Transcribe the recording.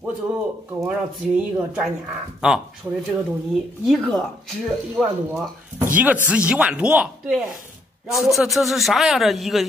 我就搁网上咨询一个专家，说的这个东西一个值1万多。一个值1万多？对。然后这是啥呀？这一个。